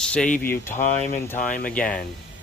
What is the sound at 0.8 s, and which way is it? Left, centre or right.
Speech, left.